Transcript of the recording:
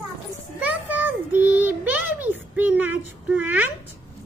This is the baby spinach plant.